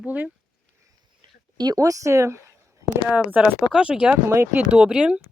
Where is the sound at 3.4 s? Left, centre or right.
Centre.